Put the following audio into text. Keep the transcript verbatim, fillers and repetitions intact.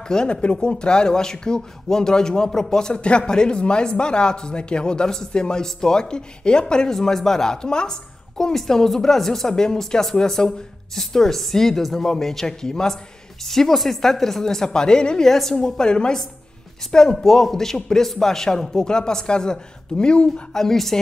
Bacana, pelo contrário, eu acho que o Android One, a proposta é ter aparelhos mais baratos, né, que é rodar o sistema estoque em aparelhos mais baratos, mas como estamos no Brasil, sabemos que as coisas são distorcidas normalmente aqui. Mas se você está interessado nesse aparelho, ele é sim um bom aparelho, mas espera um pouco, deixa o preço baixar um pouco, lá para as casas do mil a mil e cem.